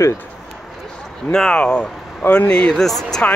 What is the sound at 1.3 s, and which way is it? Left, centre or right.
Speech, centre.